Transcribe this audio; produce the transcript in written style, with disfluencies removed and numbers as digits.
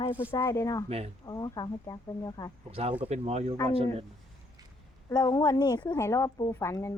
ให้ผู้ชายเด้เนาะ แม่น อ๋อค่ะรู้จักเพิ่นอยู่ค่ะ ลูกสาวผมก็เป็นหมออยู่บ้านสมเด็จ แล้วงวดนี้คือให้รอปูฝันแม่น